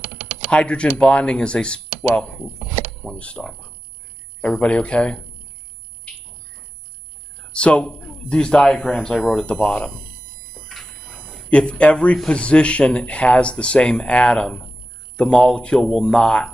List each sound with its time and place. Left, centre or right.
0.5 s speech: left
3.0 s speech: left
7.3 s a sound: centre
7.8 s speech: centre
9.5 s speech: left
10.5 s a sound: centre
11.5 s speech: left